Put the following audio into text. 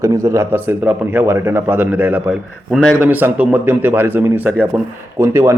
कमी जर राहत असेल तर आपण ह्या व्हरायट्यांना प्राधान्य द्यायला पाहिजे. पुन्हा एकदा मी सांगतो, मध्यम ते भारी जमिनीसाठी आपण कोणते वाण.